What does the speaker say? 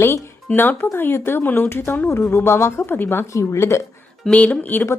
40,390 ரூபாவாக பதிவாகியுள்ளது. மேலும்.